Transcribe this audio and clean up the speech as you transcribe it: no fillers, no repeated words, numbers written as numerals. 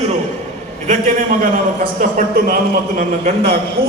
ಇದಕ್ಕೇನೆ ಮಗ ನಾನು ಕಷ್ಟಪಟ್ಟು ನಾನು ಮತ್ತು ನನ್ನ ಗಂಡ.